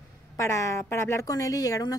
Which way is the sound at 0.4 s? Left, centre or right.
Left.